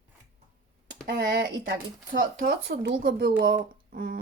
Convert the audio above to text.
I tak, to co długo było.